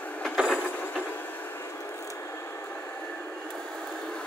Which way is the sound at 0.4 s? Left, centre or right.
Centre.